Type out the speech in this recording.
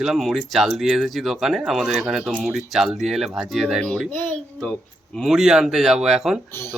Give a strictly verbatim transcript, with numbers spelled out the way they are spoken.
মুড়ির চাল দিয়ে এসেছি দোকানে। আমাদের এখানে তো মুড়ির চাল দিয়ে এলে ভাজিয়ে দেয় মুড়ি। তো মুড়ি আনতে যাব এখন। তো।